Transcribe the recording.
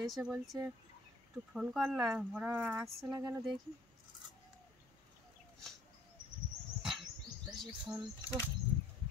এসে বলছে একটু ফোন কর না, ওরা আসছে না কেন দেখি। তা সে ফোন।